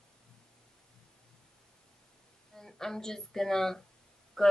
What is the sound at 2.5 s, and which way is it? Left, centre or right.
A woman's voice, centre.